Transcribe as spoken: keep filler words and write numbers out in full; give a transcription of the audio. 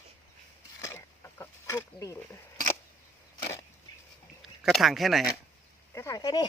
แล้วก็คลุกดิน กระถางแค่ไหนฮะ กระถางแค่นี้